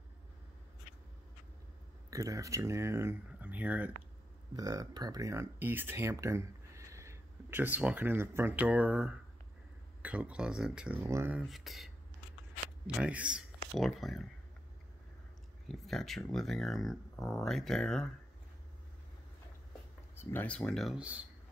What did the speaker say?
Good afternoon. I'm here at the property on Easthampton. Just walking in the front door, coat closet to the left. Nice floor plan. You've got your living room right there. Some nice windows.